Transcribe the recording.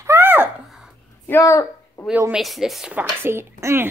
Oh! You'll miss this, Foxy.